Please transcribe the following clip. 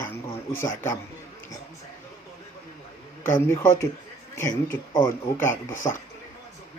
ของอุตสาหกรรม การวิเคราะห์จุดแข็งจุดอ่อนโอกาสอุปสรรค